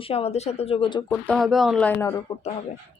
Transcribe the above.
আমাদের সাথে যোগাযোগ করতে হবে, অনলাইন অর্ডার করতে হবে।